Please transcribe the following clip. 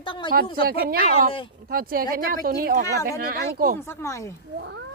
ต้องมา ถอดเสื้อแขนยาวออก ถอดเสื้อแขนยาวตัวนี้ออกแล้วไปหาอังโก กุ้งสักหน่อย